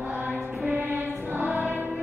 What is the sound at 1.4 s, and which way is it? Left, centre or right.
Music, right.